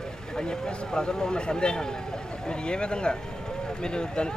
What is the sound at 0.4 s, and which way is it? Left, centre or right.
Speech, centre.